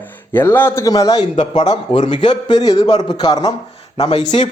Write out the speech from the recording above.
எல்லாத்துக்கும் மேலே இந்த படம் ஒரு மிகப்பெரிய எதிர்பார்ப்பு காரணம் நம்ம இசை.